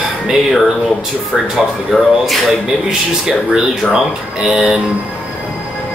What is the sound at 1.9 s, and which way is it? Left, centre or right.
Speech, centre.